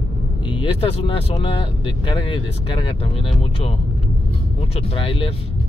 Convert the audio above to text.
Y esta es una zona de carga y descarga, también hay mucho, mucho tráiler.